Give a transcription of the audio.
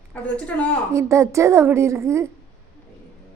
அப்படி வச்சுட்டனோ? நீ தச்சது அப்படி இருக்கு.